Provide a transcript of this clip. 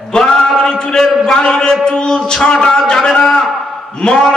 বাবরি চুলের বাইরে চুল ছাঁটা যাবে না।